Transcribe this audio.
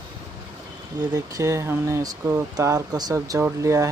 ये देखिए हमने इसको तार को सब जोड़ लिया।